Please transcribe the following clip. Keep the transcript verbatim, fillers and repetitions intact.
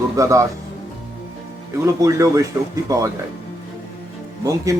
দুর্গাদাস, এগুলো পড়লেও বেশ শক্তি পাওয়া যায়। বঙ্কিম।